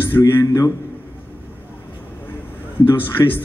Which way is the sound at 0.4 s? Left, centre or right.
Left.